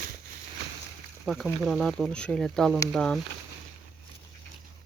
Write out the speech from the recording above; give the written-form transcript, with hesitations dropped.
Bakın buralar dolu şöyle dalından.